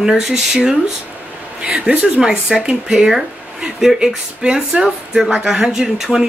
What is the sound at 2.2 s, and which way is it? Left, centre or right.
Speech, centre.